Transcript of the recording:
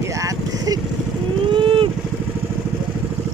Yan.